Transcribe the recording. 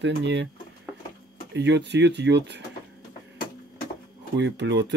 Это не йод, йод, йод, хуеплет.